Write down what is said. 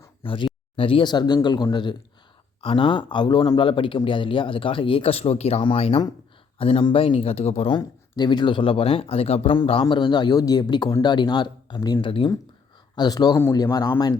நிறைய நிறைய சர்க்கங்கள் கொண்டது. ஆனால் அவ்வளோ நம்மளால் படிக்க முடியாது இல்லையா? அதுக்காக ஏகஸ்லோகி ராமாயணம் அது நம்ம இன்றைக்கி கற்றுக்க போகிறோம். இந்த வீடியோவில் சொல்ல போகிறேன். அதுக்கப்புறம் ராமர் வந்து அயோத்தியை எப்படி கொண்டாடினார் அப்படின்றதையும் அது ஸ்லோகம் மூலியமாக ராமாயண.